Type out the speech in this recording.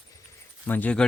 म्हणजे गड.